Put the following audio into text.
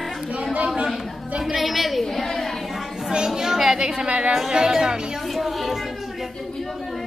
3:30. Señor. Espérate que se me ha la tabla.